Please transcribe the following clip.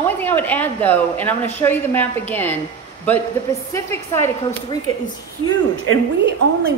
Only thing I would add though, and I'm going to show you the map again, but the Pacific side of Costa Rica is huge, and we only